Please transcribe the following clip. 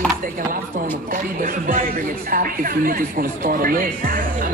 Steak and lobster on the party, but you better bring a chop if you niggas wanna start a list.